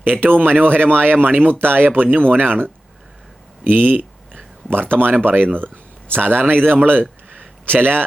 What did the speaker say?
ഏറ്റവും മനോഹരമായ മണിമുത്തായ പൊന്നുമോനാണ് ഈ വർത്തമാനം പറയുന്നത്. സാധാരണ ഇത് നമ്മൾ ചില